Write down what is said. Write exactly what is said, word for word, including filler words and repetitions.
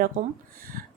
এরকম।